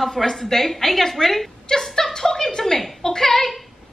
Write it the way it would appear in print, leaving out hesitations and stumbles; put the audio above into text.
Have for us today. Are you guys ready? Just stop talking to me, okay?